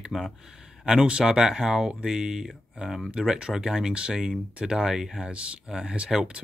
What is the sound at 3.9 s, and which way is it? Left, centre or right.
Speech, right.